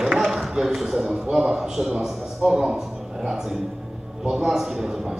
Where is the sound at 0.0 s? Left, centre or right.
Centre.